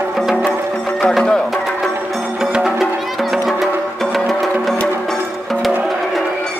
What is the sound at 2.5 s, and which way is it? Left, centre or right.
Music, centre.